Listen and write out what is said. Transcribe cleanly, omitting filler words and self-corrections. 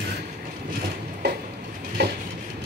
(no speech)